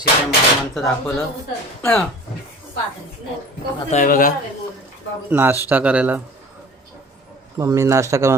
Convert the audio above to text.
काय मामांचं दाखवलं. आता हे बघा, नाश्ता करायला मम्मी नाश्ता.